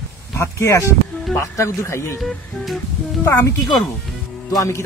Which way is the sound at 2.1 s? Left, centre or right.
Centre.